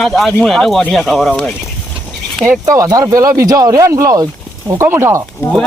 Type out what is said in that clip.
આજ હું એને ગોઠિયા ખવડાવું હેડ. એક તો વધારે પેલો બીજો રહ્યો ને પેલો હુકમ ઉઠાળો.